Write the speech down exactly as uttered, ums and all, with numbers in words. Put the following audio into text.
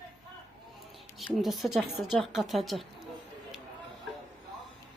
Şimdi sıcak sıcak katacağım.